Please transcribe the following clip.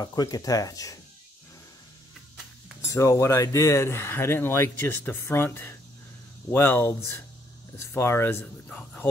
Quick attach. So what I did, I didn't like just the front welds as far as